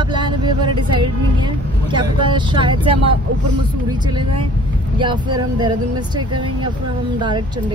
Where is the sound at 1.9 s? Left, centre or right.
Centre.